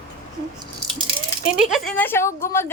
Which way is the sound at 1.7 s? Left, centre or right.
Centre.